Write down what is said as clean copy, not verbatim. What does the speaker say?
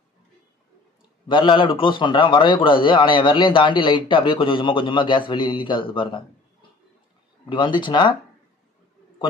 விரலால் அப்படி க்ளோஸ் பண்ணுறேன், வரவே கூடாது. ஆனால் என் விரலையும் தாண்டி லைட்டாக அப்படியே கொஞ்சம் கொஞ்சமாக கொஞ்சமாக கேஸ் வெளியே லீக் ஆகுது பாருங்கள். இப்படி வந்துச்சுன்னா.